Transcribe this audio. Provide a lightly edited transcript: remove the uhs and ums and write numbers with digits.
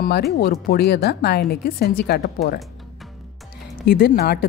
மாதிரி ஒரு பொடியை தான் நான் இன்றைக்கி செஞ்சு காட்ட போகிறேன். இது நாட்டு